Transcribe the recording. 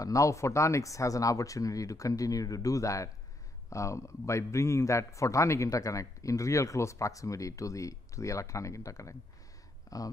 Now Photonics has an opportunity to continue to do that by bringing that photonic interconnect in real close proximity to the electronic interconnect.